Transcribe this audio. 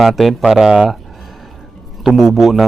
Natin para tumubo ng